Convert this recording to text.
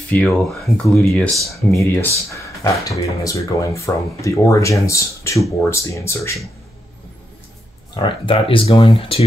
Feel gluteus medius activating as we're going from the origins towards the insertion. All right, that is going to